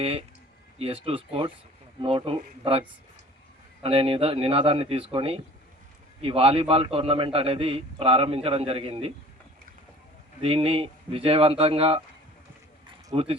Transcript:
Yes to sports, no to drugs అనే నినాదాన్ని తీసుకొని ఈ వాలీబాల్ టోర్నమెంట్ అనేది ప్రారంభించడం జరిగింది. దీన్ని విజయవంతంగా పూర్తి.